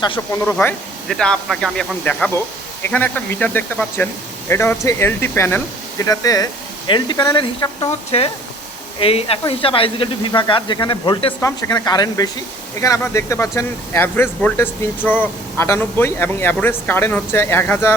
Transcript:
415 হয়, যেটা আপনাকে আমি এখন দেখাবো। এখানে একটা মিটার দেখতে পাচ্ছেন, এটা হচ্ছে এলটি প্যানেল, যেটাতে এলটি প্যানেলের হিসাবটা হচ্ছে এই একই হিসাব I equal to V ভাগ আর, যেখানে ভোল্টেজ কম সেখানে কারেন্ট বেশি। এখানে আপনারা দেখতে পাচ্ছেন অ্যাভারেজ ভোল্টেজ 398 এবং অ্যাভারেজ কারেন্ট হচ্ছে 1000।